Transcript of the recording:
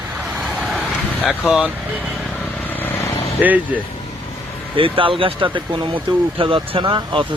এখন এই যে এই তাল গাছটাতে কোনো মতে উঠা যাচ্ছে না, অথচ।